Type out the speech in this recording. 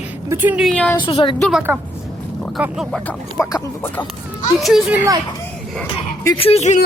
Bütün dünyaya söz verdik. Dur bakalım. Dur bakalım, dur bakalım, dur bakalım, dur bakalım. 200 bin like. 200 bin.